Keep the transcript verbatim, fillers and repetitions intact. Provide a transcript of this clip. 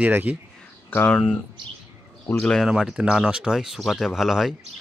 দিয়ে রাখি, কারণ কুলগুলো যেন মাটিতে না নষ্ট হয়, শুকাতে ভালো হয়।